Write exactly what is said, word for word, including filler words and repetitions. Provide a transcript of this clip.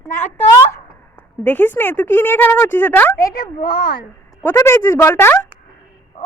না তো। দেখিস নি? তুই কি নিয়ে খেলা করছিস এটা? এটা বল। কোথায় পেয়েছিস বলটা?